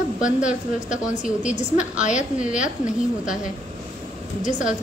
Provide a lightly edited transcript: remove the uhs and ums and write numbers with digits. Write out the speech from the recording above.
बंद अर्थव्यवस्था कौन सी होती है? जिसमें आयात निर्यात नहीं होता है। जिस।